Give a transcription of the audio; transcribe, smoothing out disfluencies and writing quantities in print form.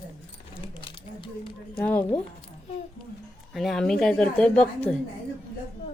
ना बाबू? आणि आम्ही काय करतोय, बघतोय.